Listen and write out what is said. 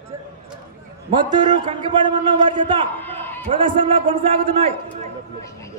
మద్దూరు కంకిపాడు మండలం వారి జత ప్రదర్శనలో కొనసాగుతున్నాయి.